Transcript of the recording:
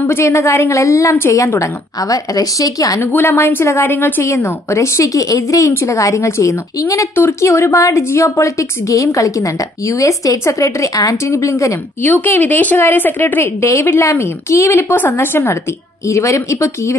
ചെയ്യുന്ന കാര്യങ്ങളെല്ലാം ചെയ്യാൻ തുടങ്ങും. അവർ റഷ്യയ്ക്ക് അനുകൂലമായും ചില കാര്യങ്ങൾ ചെയ്യുന്നു, റഷ്യയ്ക്ക് എതിരെയും ചില കാര്യങ്ങൾ ചെയ്യുന്നു. ഇങ്ങനെ തുർക്കി ഒരുപാട് geo politics game കളിക്കുന്നുണ്ട്. US state secretary Antony ബ്ലിങ്കനും UK വിദേശകാര്യ സെക്രട്ടറി ഡേവിഡ് ലാമിയും കീവിൽ ഇപ്പോൾ സന്ദർശനം നടത്തി. ഇരുവരും ഇപ്പൊ കീവിൽ.